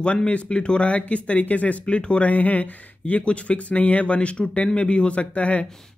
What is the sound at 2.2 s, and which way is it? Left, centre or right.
Speech, left.